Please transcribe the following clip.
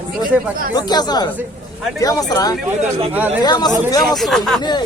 తొక్కేస్తున్నాడు. Famous రా, famous famous.